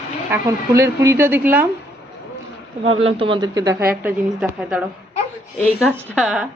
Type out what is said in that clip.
এখন ফুলের কুড়িটা দেখলাম, তো ভাবলাম তোমাদেরকে দেখাই, একটা জিনিস দেখাই, দাঁড়াও। এই গাছটা।